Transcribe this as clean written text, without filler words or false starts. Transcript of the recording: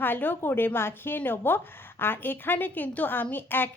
ভালো করে মাখিয়ে নেব। আর এখানে কিন্তু আমি এক